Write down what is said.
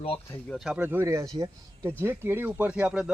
Block થઈ ગયો છે. આપણે જોઈ રહ્યા છીએ કે જે કેડી ઉપરથી આપણે